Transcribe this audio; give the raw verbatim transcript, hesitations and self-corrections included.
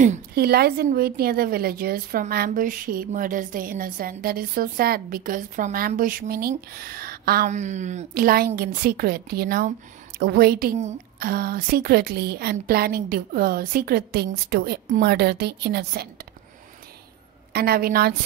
He lies in wait near the villages. From ambush, he murders the innocent. That is so sad because from ambush meaning um, lying in secret, you know, waiting uh, secretly and planning uh, secret things to murder the innocent. And are we not